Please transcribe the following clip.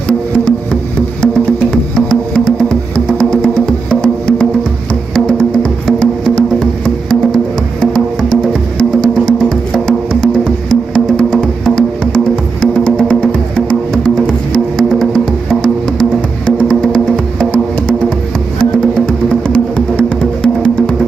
(no speech)